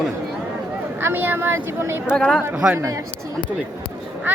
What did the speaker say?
আমি আমার জীবনে এই প্রথমবার হয় নাই। আসছি। আঞ্চলিক।